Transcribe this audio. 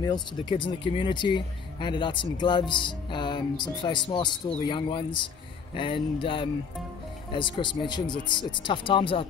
Meals to the kids in the community, handed out some gloves, some face masks to all the young ones, and as Chris mentions, it's tough times out.